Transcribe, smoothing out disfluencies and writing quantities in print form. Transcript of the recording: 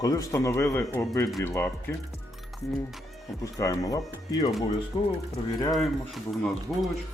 Коли встановили обидві лапки, опускаємо лапку і обов'язково провіряємо, щоб у нас голочка.